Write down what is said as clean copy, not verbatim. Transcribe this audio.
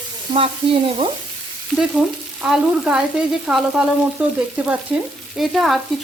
মাখিয়ে নেব। দেখুন, আলুর গায়েতে যে কালো কালো মতো দেখতে পাচ্ছেন, এটা আর কিছু।